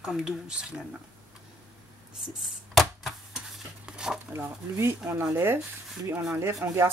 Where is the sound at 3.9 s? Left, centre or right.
Centre.